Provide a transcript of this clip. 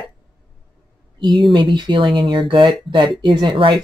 You may be feeling in your gut that isn't right.